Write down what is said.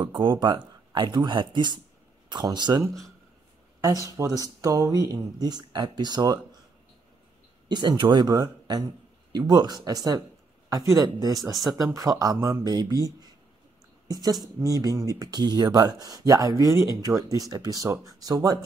Go, but I do have this concern. As for the story in this episode, it's enjoyable and it works, except I feel that there's a certain plot armor maybe. It's just me being nitpicky here, but yeah, I really enjoyed this episode. So what